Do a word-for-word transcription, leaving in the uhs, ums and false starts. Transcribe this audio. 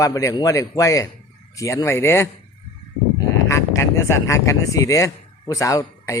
อนไปเลี้ยงงัวเลี้ยงควายเขียนไว้เด้ เอ่อฮักกันจังซั่นฮักกันจังซี่เด้ผู้สาวไอ